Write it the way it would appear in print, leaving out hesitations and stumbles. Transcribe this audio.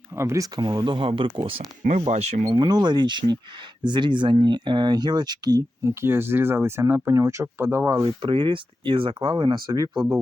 Обрізка молодого абрикоса. Ми бачимо минулорічні зрізані гілочки, які зрізалися на пеньочок, подавали приріст і заклали на собі плодову.